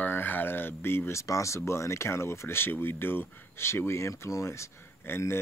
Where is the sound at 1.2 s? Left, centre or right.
Left.